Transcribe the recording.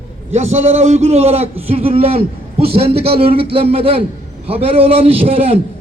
Yasalara uygun olarak sürdürülen bu sendikal örgütlenmeden haberi olan işveren.